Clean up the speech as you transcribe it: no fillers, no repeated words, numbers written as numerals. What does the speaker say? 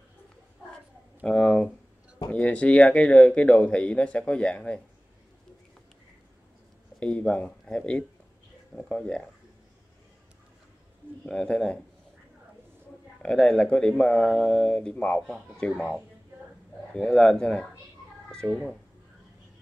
Suy ra cái đồ thị nó sẽ có dạng đây, y bằng fx, nó có dạng là thế này. Ở đây là có điểm 1 trừ 1 thì nó lên thế này, xuống.